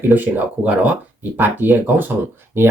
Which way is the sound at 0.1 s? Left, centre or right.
Right.